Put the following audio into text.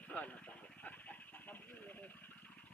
Ano tama?